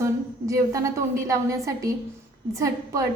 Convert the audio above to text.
जेवताना तोंडी लावण्यासाठी झटपट.